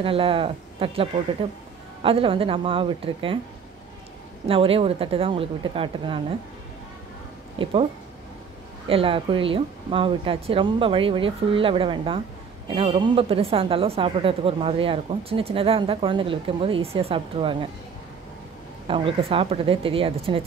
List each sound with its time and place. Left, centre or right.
0.0 s a woman's voice: right
4.5 s a woman's voice: right
7.6 s a woman's voice: right
8.8 s a woman's voice: right
18.9 s a woman's voice: right